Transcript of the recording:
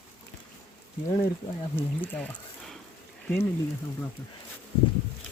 தேன் இருக்கா? நெல்லிக்காவா? தேன் நெல்லிக்காய் சாப்பிட்றாப்ப.